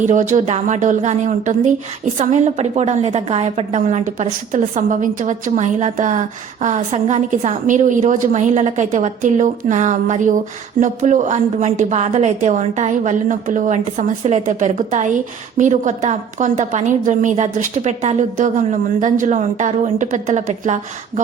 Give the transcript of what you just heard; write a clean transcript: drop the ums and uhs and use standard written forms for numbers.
ఈరోజు డామాడోల్గానే ఉంటుంది. ఈ సమయంలో పడిపోవడం లేదా గాయపడడం లాంటి పరిస్థితులు సంభవించవచ్చు. మహిళా సంఘానికి మీరు ఈరోజు మహిళలకైతే ఒత్తిళ్లు మరియు నొప్పులు వంటి బాధలు అయితే ఉంటాయి. వల్లు నొప్పులు వంటి సమస్యలు అయితే పెరుగుతాయి. మీరు కొంత పని మీద దృష్టి పెట్టాలి. ఉద్యోగంలో ముందంజలో ఉంటారు. ఇంటి పెద్దల పట్ల.